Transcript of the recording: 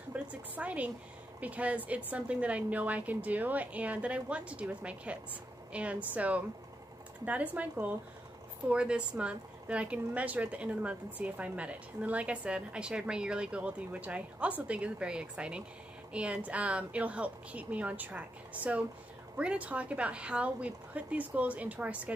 But it's exciting because it's something that I know I can do and that I want to do with my kids. And so that is my goal for this month that I can measure at the end of the month and see if I met it. And then, like I said, I shared my yearly goal with you, which I also think is very exciting, and it'll help keep me on track. So we're going to talk about how we put these goals into our schedule.